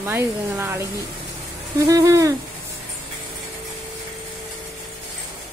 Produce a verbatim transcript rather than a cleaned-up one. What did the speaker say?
மாதிரி இருக்குங்களா அழகி.